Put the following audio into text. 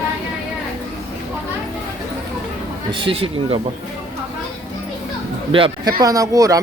시식인가 봐. 야, 햇반하고 라면.